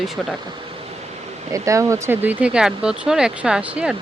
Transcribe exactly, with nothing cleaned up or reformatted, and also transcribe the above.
দুইশো টাকা। এটা হচ্ছে দুই থেকে আট বছর একশো আশি আর।